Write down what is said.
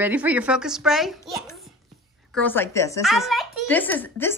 Ready for your focus spray? Yes. Girls like this. This